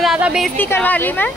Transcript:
ज़्यादा बेइज्जती करवा ली मैं।